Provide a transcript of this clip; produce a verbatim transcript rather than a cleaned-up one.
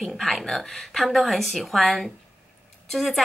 品牌呢，他们都很喜欢，就是在。